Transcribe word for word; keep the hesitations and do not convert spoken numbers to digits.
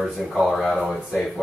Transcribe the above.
In Colorado, it's Safeway.